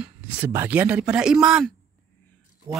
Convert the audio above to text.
Sebagian daripada iman.